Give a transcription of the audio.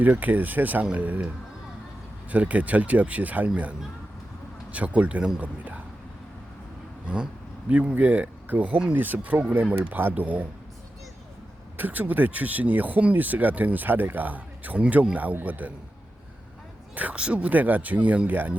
이렇게 세상을 저렇게 절제 없이 살면 저꼴 되는 겁니다. 어? 미국의 그 홈리스 프로그램을 봐도 특수부대 출신이 홈리스가 된 사례가 종종 나오거든. 특수부대가 중요한 게 아니야.